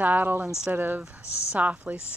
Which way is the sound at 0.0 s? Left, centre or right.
Right.